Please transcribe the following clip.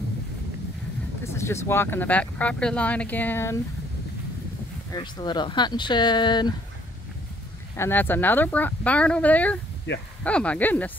This is just walking the back property line again. There's the little hunting shed. And that's another barn over there? Yeah. Oh my goodness.